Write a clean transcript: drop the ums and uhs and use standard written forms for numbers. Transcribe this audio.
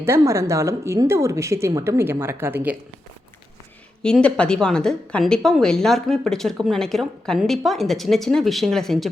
எதை மறந்தாலும் இந்த ஒரு விஷயத்தை மட்டும் நீங்கள் மறக்காதீங்க. இந்த பதிவானது கண்டிப்பாக உங்கள் எல்லாருக்குமே பிடிச்சிருக்கும்னு நினைக்கிறோம். கண்டிப்பாக இந்த சின்ன சின்ன விஷயங்களை செஞ்சு.